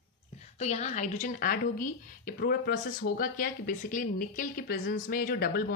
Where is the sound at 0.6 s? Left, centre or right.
Left.